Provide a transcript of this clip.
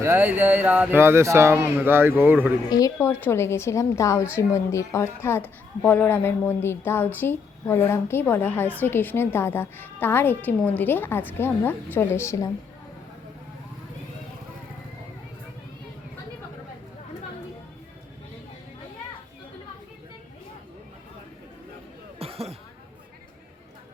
জয় জয় রাধে রাধে শ্যাম, নিতাই গৌর হরি। এরপর চলে গেছিলাম দাউজি মন্দির, অর্থাৎ বলরামের মন্দির। দাউজি বলরামকেই বলা হয়, শ্রীকৃষ্ণের দাদা। তার একটি মন্দিরে আজকে আমরা চলে এসেছিলাম।